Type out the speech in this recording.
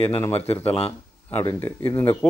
என்னென்ன மாதிரி திருத்தலாம் அப்படின்ட்டு. இது இந்த.